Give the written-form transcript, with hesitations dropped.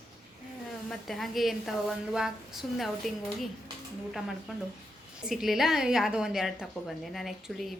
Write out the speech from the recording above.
ಮತ್ತು ಹಾಗೆ ಎಂಥ ಒಂದು ವಾಕ್, ಸುಮ್ಮನೆ ಔಟಿಂಗ್ ಹೋಗಿ ಊಟ ಮಾಡಿಕೊಂಡು ಸಿಗಲಿಲ್ಲ, ಯಾವುದೋ ಒಂದು ಎರಡು ತಗೊಬಂದೆ ನಾನು ಆ್ಯಕ್ಚುಲಿ.